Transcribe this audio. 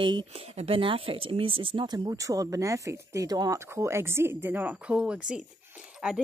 A benefit. It means it's not a mutual benefit. They do not coexist. They do not coexist.